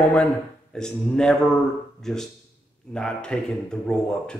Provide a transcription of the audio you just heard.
Woman has never just not taken the roll up to